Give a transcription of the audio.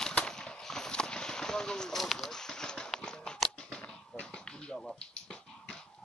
You gotta go reload, right? What do you got left?